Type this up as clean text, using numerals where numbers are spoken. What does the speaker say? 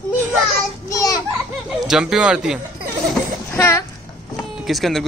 Jump ही मारती है। हाँ। तो किसके अंदर?